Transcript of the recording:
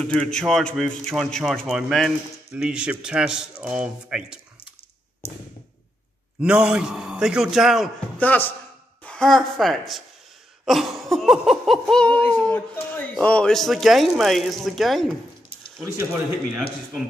Do a charge move to try and charge my men. Leadership test of 8. 9! They go down. That's perfect. Oh, it's the game, mate. It's the game. Well, at least it's hard to hit me now because it's gone.